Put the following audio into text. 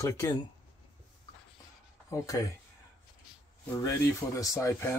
Click in. Okay, we're ready for the side panel.